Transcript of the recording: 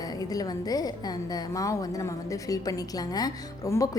இதில் வந்து அந்த மாவு வந்து நம்ம வந்து ஃபில் பண்ணிக்கலாங்க. ரொம்ப.